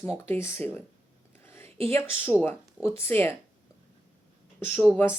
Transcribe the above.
Смоктує сили. І якщо оце, що у вас